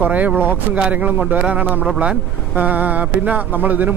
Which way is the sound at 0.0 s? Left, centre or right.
Right.